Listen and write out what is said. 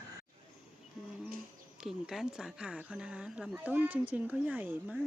กิ่งก้านสาขาเขานะคะลำต้นจริงๆก็ใหญ่มา